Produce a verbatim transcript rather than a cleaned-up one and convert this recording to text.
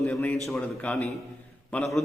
నిర్ణయించబడదు, కానీ మన హృదయ.